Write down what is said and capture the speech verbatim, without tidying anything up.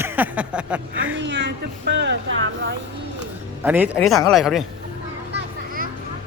อันนี้ไงซุปเปอร์สามร้อยยี่ อันนี้อันนี้ถังเท่าไหร่ครับนี่